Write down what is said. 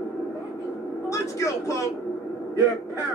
Let's go, punk! You're